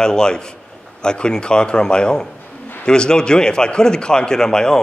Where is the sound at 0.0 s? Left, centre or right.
Centre.